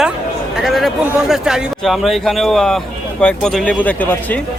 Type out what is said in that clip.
1050 টাকা। আচ্ছা, আমরা এখানেও কয়েক পদের লেবু দেখতে পাচ্ছি।